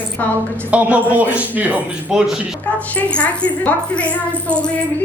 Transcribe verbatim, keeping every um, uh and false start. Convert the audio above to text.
Sağlık açısından. Ama boş diyormuş, boş iş. Fakat şey, herkesin vakti ve enerjisi olmayabiliyor.